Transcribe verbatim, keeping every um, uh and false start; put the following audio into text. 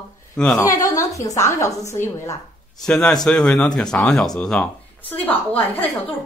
饿了。现在都能挺三个小时吃一回了。现在吃一回能挺三个小时是吧？吃的饱啊！你看这小肚。